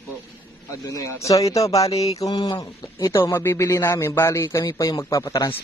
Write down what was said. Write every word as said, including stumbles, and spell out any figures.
Po, ando na yata. So ito, bali, kung ito mabibili namin, bali kami pa yung magpapatrans.